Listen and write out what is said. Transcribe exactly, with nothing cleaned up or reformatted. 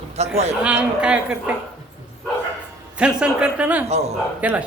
थकवा येतो. अंग काय करते, सणसण करतं ना. हो हो. त्याला.